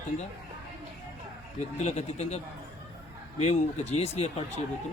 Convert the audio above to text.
వ్యక్తులకు అతీతంగా మేము ఒక జేఏసీని ఏర్పాటు చేయబోతున్నాం.